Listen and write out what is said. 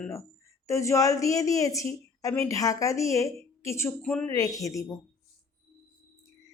তো জল দিয়ে দিয়েছি, আমি ঢাকা দিয়ে কিছুক্ষণ রেখে দিব।